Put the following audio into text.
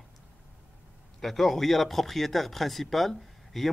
D'accord? وهي la propriétaire principale هي.